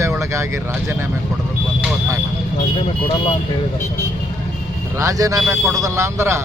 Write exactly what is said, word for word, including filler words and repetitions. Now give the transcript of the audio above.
ಒಳಗಾಗಿ ರಾಜೀನಾಮೆ ಕೊಡಬೇಕು ಅಂತ ಒತ್ತಾಯ ಮಾಡ್ತಾರೆ. ರಾಜೀನಾಮೆ ಕೊಡಲ್ಲ ಅಂತ ಹೇಳಿದಾರೆ ಸರ್. ರಾಜೀನಾಮೆ ಕೊಡೋದಿಲ್ಲ ಅಂದ್ರೆ.